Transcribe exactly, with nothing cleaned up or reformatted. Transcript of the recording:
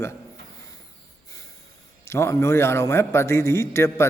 ပါနော်အမျိုးတွေအားလုံးပဲပတ်သီးဒီတစ်ပတ်။